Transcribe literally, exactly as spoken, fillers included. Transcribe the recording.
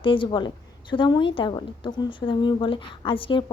তেজ বলে। সুধাময়ী তাই বলে। তখন সুধাময়ী বলে, আজকের।